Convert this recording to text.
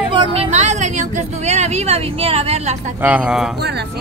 Por mi madre, ni aunque estuviera viva, viniera a verla hasta aquí. Ajá. ¿Se acuerda?